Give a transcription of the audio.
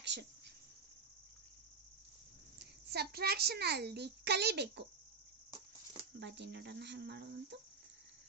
Subtraction ಅಲ್ಲಿ ಕಲಿಬೇಕು. ಬನ್ನಿ ನೋಡೋಣ ಹೆಂಗೆ ಮಾಡೋದಂತ.